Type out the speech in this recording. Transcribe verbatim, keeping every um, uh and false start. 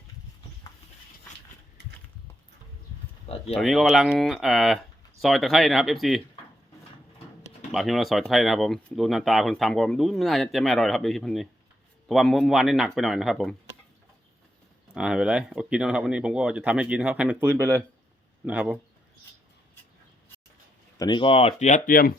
ตอนนี้ก็กำลังเอ่อซอยตะไคร้นะครับ FC บ่าวฮิวเราซอยตะไคร้นะครับผมดูหน้าตาคนทำก็ดูไม่น่าจะไม่อร่อยครับ FC พันนี้เพราะว่าเมื่อวานนี้หนักไปหน่อยนะครับผม อ่าไม่เป็นไรอดกินเอานะครับวันนี้ผมก็จะทำให้กินครับ ให้มันฟื้นไปเลยนะครับผม ตอนนี้ก็เตรียมเตรียม